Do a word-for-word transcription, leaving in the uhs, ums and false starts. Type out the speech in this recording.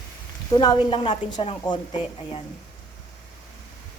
Tunawin lang natin siya ng konti. Ayan.